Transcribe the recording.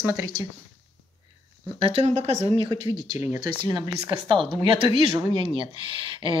Смотрите. А то я вам показываю, вы меня хоть видите или нет. То есть сильно близко стало. Думаю, я-то вижу, вы меня нет.